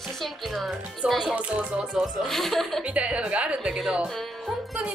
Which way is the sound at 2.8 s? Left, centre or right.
Right.